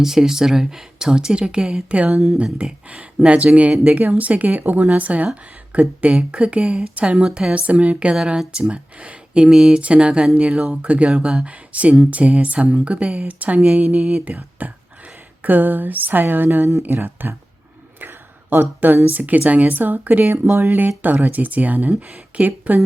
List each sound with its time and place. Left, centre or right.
0.0 s speech: centre
14.0 s speech: centre
14.3 s speech: right
15.4 s a sound: right
18.5 s a sound: right
19.0 s speech: right
20.5 s speech: right
21.0 s speech: right